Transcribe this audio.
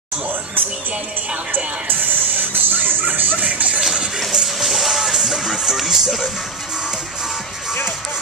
One. Weekend Countdown. Number 37.